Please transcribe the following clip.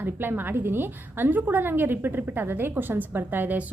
Reply ಮಾಡಿದ್ದೀನಿ. ಅಂದರೂ ಕೂಡ ನನಗೆ ರಿಪೀಟ್ ರಿಪೀಟ್ ಅದೇ ಕ್ವಶನ್ಸ್ ಬರ್ತಾ ಇದೆ.